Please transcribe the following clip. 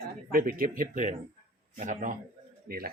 ได้ไปเก็บเห็ดเพิงนะครับเนาะนี่แหละ